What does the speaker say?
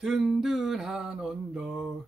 든든한 언덕.